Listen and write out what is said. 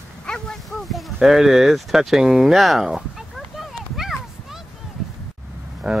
I will go get it. There it is, touching now. I go get it now. Stay there.